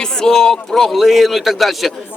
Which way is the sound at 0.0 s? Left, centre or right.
Centre.